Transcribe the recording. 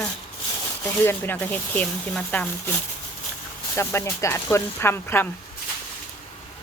แต่เฮือนพี่น้องก็เห็ดเข็มสิมาตำกิน กับบรรยากาศคนพรำพรำ